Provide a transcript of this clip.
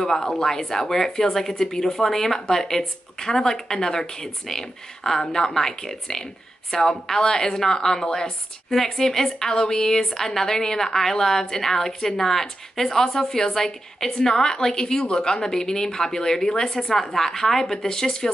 About Eliza, where it feels like it's a beautiful name, but it's kind of like another kid's name, not my kid's name. So Ella is not on the list. The next name is Eloise, another name that I loved and Alec did not. This also feels like it's not like if you look on the baby name popularity list, it's not that high, but this just feels